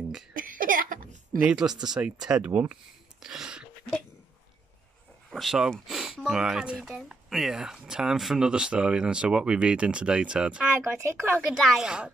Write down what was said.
Needless to say, Ted won. So, right. Mum carried him. Yeah, time for another story then. So what we reading today, Ted? I got a crocodile.